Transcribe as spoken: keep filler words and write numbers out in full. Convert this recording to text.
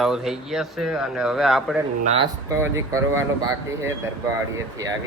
થઈ ગયા છે અને હવે આપણે નાસ્તો હજી કરવાનો બાકી છે. દરબાવાડીએથી આવી.